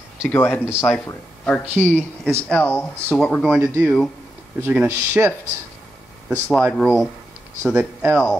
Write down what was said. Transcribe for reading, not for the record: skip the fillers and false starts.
to go ahead and decipher it. Our key is L, so what we're going to do is we're going to shift the slide rule so that L.